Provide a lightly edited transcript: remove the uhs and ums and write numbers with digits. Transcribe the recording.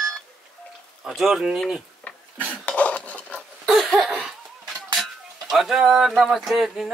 हजुर निनी। हजुर नमस्ते निनी।